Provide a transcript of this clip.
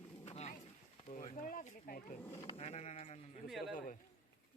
होय. मोठं. नाही नाही नाही नाही. दुसरा साप आहे.